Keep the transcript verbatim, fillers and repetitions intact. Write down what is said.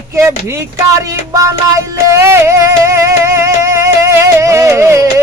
কে ভিখারি বানাইলে।